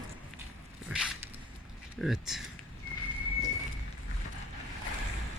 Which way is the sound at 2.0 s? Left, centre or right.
Centre.